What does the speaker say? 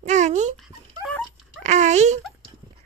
なに？あい。